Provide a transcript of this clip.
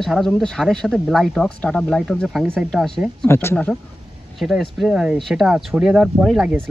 সারা জমিতে সারের সাথে ব্লাইটক্স, টাটা ব্লাইটক্স যে ফাঙ্গিসাইডটা আসে ছত্রাকনাশক, সেটা স্প্রে, সেটা ছড়িয়ে দেওয়ার পরেই লাগিয়েছিলাম।